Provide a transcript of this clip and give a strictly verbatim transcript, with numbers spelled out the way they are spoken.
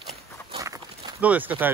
どうですか、体